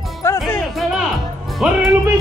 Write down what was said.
Ahora sí. Se va. ¡Corre, Lupita!